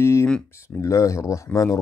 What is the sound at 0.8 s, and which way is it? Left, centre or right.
Speech, left.